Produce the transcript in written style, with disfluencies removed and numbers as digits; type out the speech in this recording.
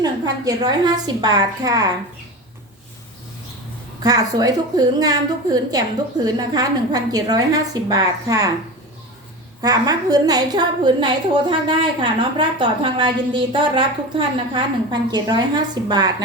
1,750 บาทค่ะ ค่ะสวยทุกผืนงามทุกผืนแจ่มทุกผืนนะคะ 1,750 บาทค่ะ ค่ะมักผืนไหนชอบผืนไหนโทรทักได้ค่ะ น้อมรับต่อทางไลน์ยินดีต้อนรับทุกท่านนะคะ 1,750 บาท